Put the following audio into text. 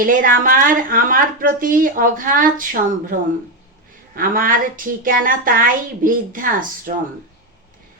ছেলের আমার আমার প্রতি অগাধ সম্ভ্রম, আমার ঠিকানা তাই বৃদ্ধাশ্রম।